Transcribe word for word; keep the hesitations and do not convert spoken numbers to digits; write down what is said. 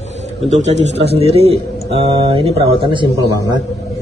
Untuk cacing sutra sendiri, uh, ini perawatannya simpel banget.